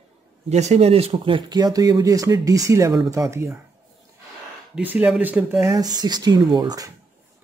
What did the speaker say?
जैसे मैंने इसको कनेक्ट किया तो ये मुझे इसने डीसी लेवल बता दिया। डीसी लेवल इसने बताया है 16 वोल्ट।